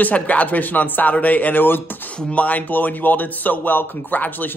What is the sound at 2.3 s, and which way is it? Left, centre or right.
Speech, left.